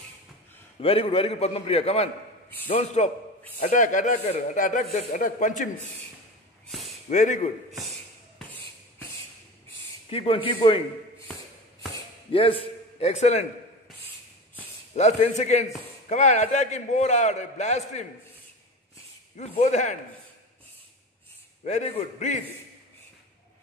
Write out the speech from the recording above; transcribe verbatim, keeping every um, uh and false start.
Very good, very good, Padmapriya. Come on. Don't stop. Attack, attack her. Attack, attack that, attack, punch him. Very good. Keep going, keep going. Yes, excellent. Last ten seconds. Come on, attack him more hard. Blast him. Use both hands. Very good. Breathe.